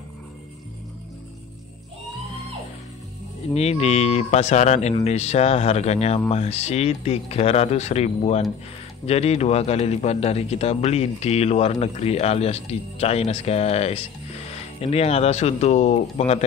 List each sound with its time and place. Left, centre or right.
3.5 s a man's voice: centre